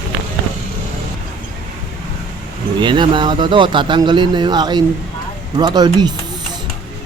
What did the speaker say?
So, yan na mga katoto, tatanggalin na yung aking rotor disc.